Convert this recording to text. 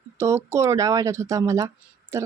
तो कोरडा वाटत होता मला. तर.